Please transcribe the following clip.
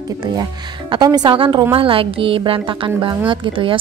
Gitu ya. Atau misalkan rumah lagi berantakan banget gitu ya.